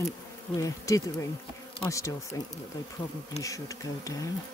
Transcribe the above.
We're dithering. I still think that they probably should go down.